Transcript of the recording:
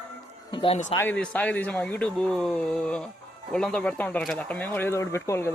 దాన్ని సాగదీసి సాగదీసి మా యూట్యూబ్ వాళ్ళంతా పెడతా ఉంటారు కదా, అట్లా మేము కూడా ఏదో ఒకటి పెట్టుకోవాలి కదా.